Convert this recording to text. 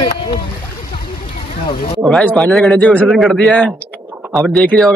और guys finally Ganesh ji का विसर्जन कर दिया है, आप देख ही रहे।